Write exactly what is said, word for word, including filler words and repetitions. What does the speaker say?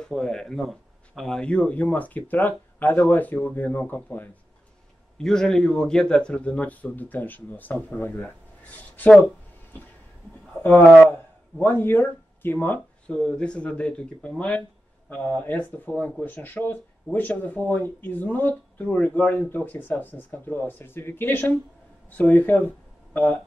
F Y I. No, uh, you, you must keep track, otherwise you will be in non-compliance. Usually you will get that through the notice of detention or something like that. So uh, one year came up, so this is a date to keep in mind. Uh, as the following question shows, which of the following is not true regarding toxic substance control certification? So you have uh,